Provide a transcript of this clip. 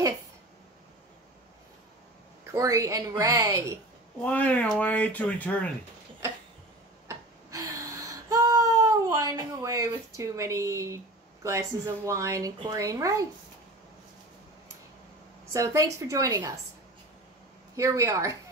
With Corey and Ray. Wining away to eternity. Oh, wining away with too many glasses of wine and Corey and Ray. So thanks for joining us. Here we are.